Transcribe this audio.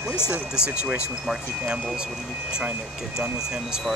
What is the situation with Markeith Ambles? What are you trying to get done with him as far